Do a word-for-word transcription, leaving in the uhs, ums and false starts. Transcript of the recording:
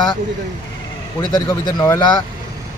କୋଡ଼ିଏ ତାରିଖ ଭିତରେ ନହେଲା।